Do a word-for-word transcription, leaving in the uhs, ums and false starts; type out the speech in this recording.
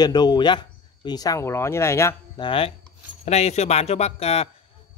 Tiền đồ nhá. Bình xăng của nó như này nhá. Đấy. Cái này sẽ bán cho bác.